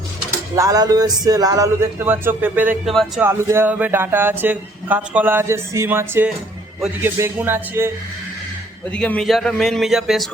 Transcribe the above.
লাল আলু এসছে, লাল আলু দেখতে পাচ্ছ, পেঁপে দেখতে পাচ্ছ, আলু দেওয়া হবে, ডাঁটা আছে, কাঁচকলা আছে, সিম আছে, ওদিকে বেগুন আছে, ওদিকে মিজাটা মেন মিজা পেস্ট।